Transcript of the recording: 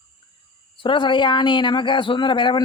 சுரசடையானே நமக, சுதந்திர பைரவன்.